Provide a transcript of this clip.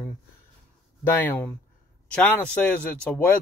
Down. China says it's a weather.